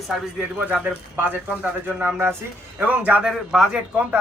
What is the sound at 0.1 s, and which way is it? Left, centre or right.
A man's voice, centre.